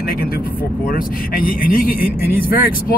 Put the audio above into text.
They can do for 4 quarters, and he's very explosive.